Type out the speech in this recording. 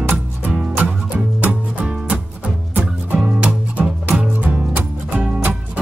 (no speech)